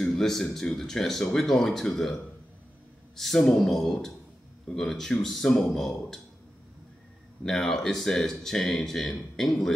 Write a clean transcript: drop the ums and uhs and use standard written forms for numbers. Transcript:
Listen to the trance. So we're going to the Simul mode. We're going to choose Simul mode. Now it says change in English.